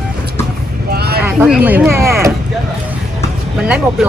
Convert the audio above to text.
À, có kiến ha. Mình lấy một lượt.